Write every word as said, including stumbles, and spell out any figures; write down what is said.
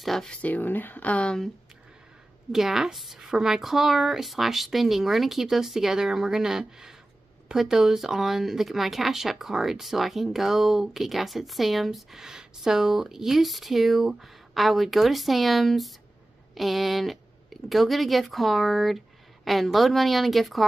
Stuff soon. Um, gas for my car slash spending. We're gonna keep those together, and we're gonna put those on the, my Cash App card so I can go get gas at Sam's. So used to, I would go to Sam's and go get a gift card and load money on a gift card.